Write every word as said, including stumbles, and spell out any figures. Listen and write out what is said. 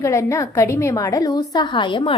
ಗಳನ್ನ ಕಡಿಮೆ ಮಾಡಲು ಸಹಾಯ.